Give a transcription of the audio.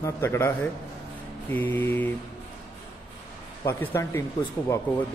तगड़ा है कि पाकिस्तान टीम को इसको वॉकओवर।